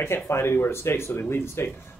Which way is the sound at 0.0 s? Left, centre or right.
Left.